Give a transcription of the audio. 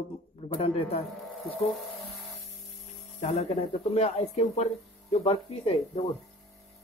Button रहता है, इसको चालू करना है। तो मैं इसके ऊपर जो वर्क पीस है देखो।